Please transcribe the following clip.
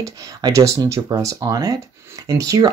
I just need to press on it. And here